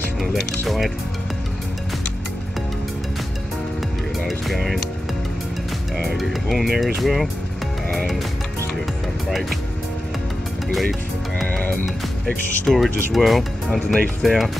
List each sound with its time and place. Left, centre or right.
0.2 s speech: centre
4.3 s speech: centre
5.9 s speech: centre
9.3 s speech: centre
10.7 s speech: centre
11.5 s music: left
12.6 s speech: centre